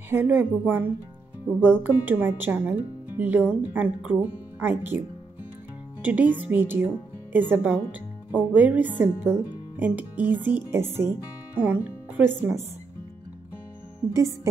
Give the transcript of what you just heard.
Hello everyone, welcome to my channel Learn and Grow IQ. Today's video is about a very simple and easy essay on Christmas. This